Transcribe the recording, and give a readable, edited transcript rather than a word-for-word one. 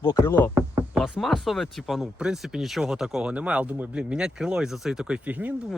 Бо крило пластмасове, типа, ну, в принципі, нічого такого немає. Але думаю, блін, міняти крило із-за цієї такої фігні, думаю.